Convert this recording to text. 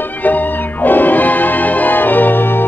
(no speech)